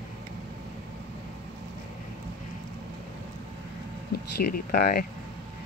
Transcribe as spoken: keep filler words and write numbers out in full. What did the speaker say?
You cutie pie.